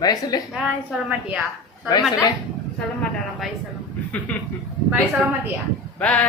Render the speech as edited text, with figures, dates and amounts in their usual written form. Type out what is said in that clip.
பாய் சொல்லு. பாய் சொல்ல மாட்டியா? சொல்ல மாட்டேன், சொல்ல மாட்டானா? பாய் சொல்ல, பாய் சொல்ல மாட்டியா? பாய்.